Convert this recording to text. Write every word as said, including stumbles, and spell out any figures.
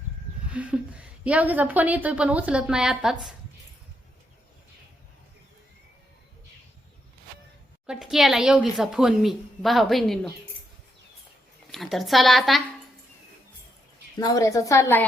योगीचा phone येतोय पण उचलत नाही आताच. कट केला योगीचा फोन मी भावा बहिणींनो. तर चला आता नवऱ्याचा चाललाय.